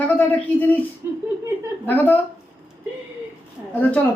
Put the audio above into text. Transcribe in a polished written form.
দেখো তো এটা কি জিনিস, দেখো তো। আচ্ছা চলো।